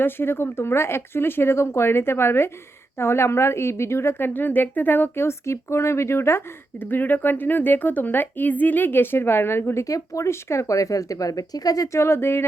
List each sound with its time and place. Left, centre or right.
0.0 s a woman's voice: left
9.8 s speech: left